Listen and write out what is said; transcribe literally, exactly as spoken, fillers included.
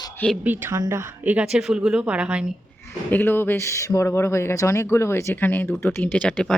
Heavy ঠান্ডা। এই গাছের ফুলগুলোও পাড়া হয়নি, এগুলো বেশ বড় বড় হয়ে গেছে, অনেকগুলো হয়েছে এখানে, দুটো তিনটে চারটে পাঁচ।